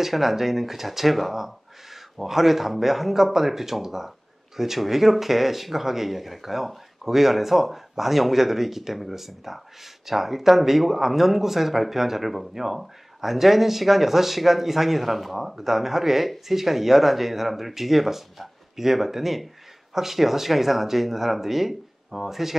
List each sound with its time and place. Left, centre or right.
0.0 s speech: centre